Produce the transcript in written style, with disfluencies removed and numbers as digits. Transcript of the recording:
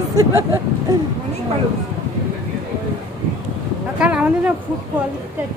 অনেক ভালো। কারণ আমাদের না ফুড কোয়ালিটিটা।